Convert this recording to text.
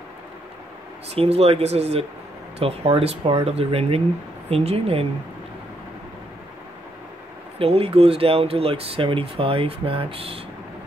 Seems like this is the hardest part of the rendering engine, and it only goes down to like 75 max.